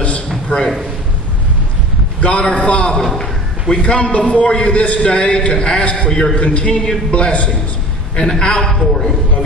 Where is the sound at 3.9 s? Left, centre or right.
Left.